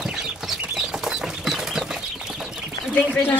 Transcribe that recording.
Ik denk dat.